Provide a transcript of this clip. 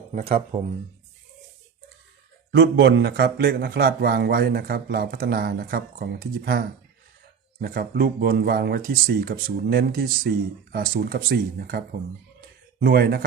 นะครับผม รูดบนนะครับเลขนักราชวางไว้นะครับลาวพัฒนานะครับของที่ 25นะครับลูกบนวางไว้ที่ 4 กับ 0 เน้นที่4 0 กับ 4 นะครับผม หน่วยนะครับ